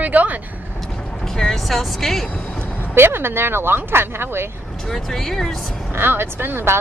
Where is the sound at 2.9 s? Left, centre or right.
Right.